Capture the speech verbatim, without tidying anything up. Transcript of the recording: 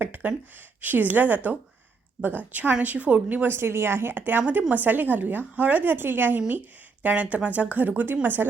पटकन शिजला जातो. बघा, छान अशी फोडणी बसलेली आहे. त्यामध्ये मसाले घालूया. हळद घातलेली आहे मी. त्यानंतर माझा घरगुती मसाला.